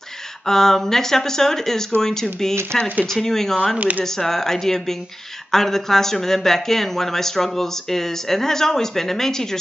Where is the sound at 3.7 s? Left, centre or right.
Right.